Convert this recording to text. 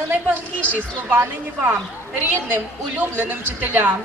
Найпалкіші слова нині вам, рідним, улюбленим вчителям.